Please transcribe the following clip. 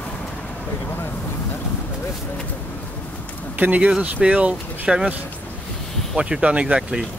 Can you give us a spiel, Seamus, what you've done exactly?